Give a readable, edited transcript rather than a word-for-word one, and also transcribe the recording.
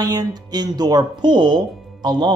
indoor pool along.